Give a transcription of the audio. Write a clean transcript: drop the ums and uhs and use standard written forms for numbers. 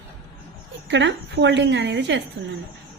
ఇక్కడ ఫోల్డింగ్ అనేది చేస్తున్నాను.